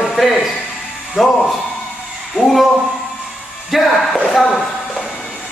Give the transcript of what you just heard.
3, 2, 1, ya, empezamos.